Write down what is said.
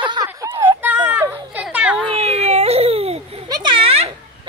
แม่จ๋า